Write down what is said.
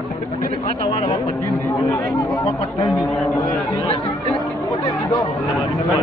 Lakini hata wale wako chini wako timing. Kipotea kidogo.